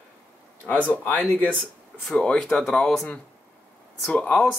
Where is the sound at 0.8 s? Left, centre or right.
Left.